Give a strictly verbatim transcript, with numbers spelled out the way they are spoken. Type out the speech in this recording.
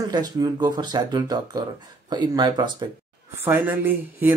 Test, we will go for Shardul Thakur in my prospect. Finally, here.